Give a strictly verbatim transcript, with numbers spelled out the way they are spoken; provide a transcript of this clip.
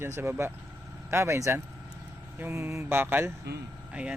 Diyan sa baba. Tama ba, Insan? Yung bakal. Mm. Ayan.